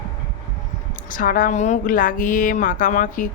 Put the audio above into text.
সারা মুখ লাগিয়ে মাখামাখি।